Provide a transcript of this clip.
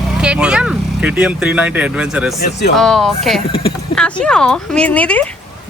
KTM. KTM 390 Adventure S. Okay, మీ నీది?